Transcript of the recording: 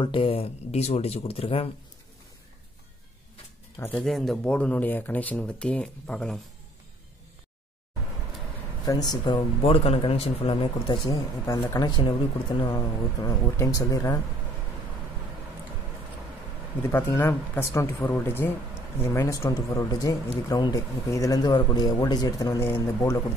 Volt DC voltage கொடுத்துருக்கேன். அடுத்தது இந்த போர்டுனுடைய கனெக்ஷன் பற்றி பார்க்கலாம். ஃப்ரெண்ட்ஸ், இப்போ போர்டுக்கான கனெக்ஷன் ஃபுல்லாமே கொடுத்தாச்சு. இப்போ அந்த கனெக்ஷன் எப்படி கொடுத்தேன்னு ஒரு டைம் சொல்லிடுறேன். இது பார்த்தீங்கன்னா +24 வோல்டேஜ், இது -24 வோல்டேஜ், இது கிரவுண்டு. இப்போ இதுலேருந்து வரக்கூடிய வோல்டேஜ் எடுத்துன்னு வந்து இந்த போர்டில் கொடுத்து.